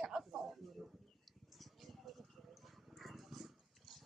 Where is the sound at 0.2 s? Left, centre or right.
Centre.